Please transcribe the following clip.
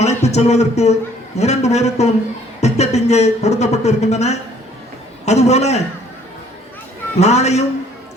அழைத்துச் செல்வதற்கு 2 பேருக்கும் டிக்கெட் இங்கே கொடுக்கப்பட்டிருக்கின்றன. அதுபோல நாளையும்.